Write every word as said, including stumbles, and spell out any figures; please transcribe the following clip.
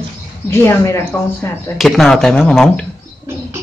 जी हाँ, मेरा अकाउंट में आता है। कितना आता है मैम अमाउंट?